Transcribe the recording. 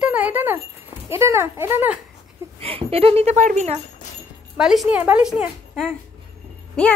এটা না, এটা না, এটা না, এটা না, এটা নিতে পারবি না। বালিশ নিয়ে আয়, বালিশ নিয়ে আয়। হ্যাঁ নিয়ে।